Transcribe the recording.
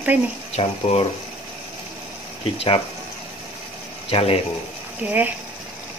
Apa ini? Campur kicap jalen. Okey.